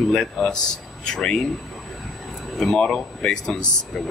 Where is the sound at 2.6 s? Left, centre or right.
Centre.